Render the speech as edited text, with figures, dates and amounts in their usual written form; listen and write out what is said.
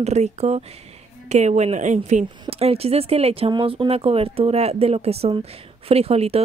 rico que bueno, en fin. El chiste es que le echamos una cobertura de lo que son frijolitos.